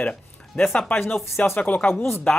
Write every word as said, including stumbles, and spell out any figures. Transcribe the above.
Nessa página oficial você vai colocar alguns dados.